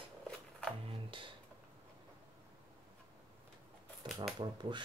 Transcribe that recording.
And the rubber bush.